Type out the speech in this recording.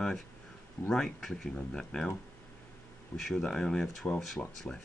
Right clicking on that now will show that I only have 12 slots left.